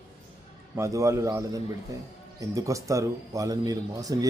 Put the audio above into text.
మధు వాళ్ళు రాలేదని పెడితే ఎందుకు వస్తారు, వాళ్ళని మీరు మోసం.